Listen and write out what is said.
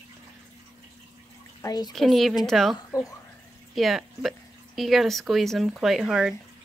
Can you even tell? Oh. Yeah, but you gotta squeeze them quite hard.